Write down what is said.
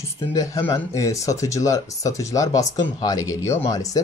Üstünde hemen satıcılar baskın hale geliyor maalesef.